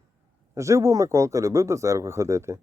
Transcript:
Жив був Миколка, любив до церкви ходити.